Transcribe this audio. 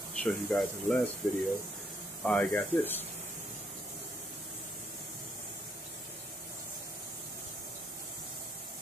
Showed you guys in the last video, I got this.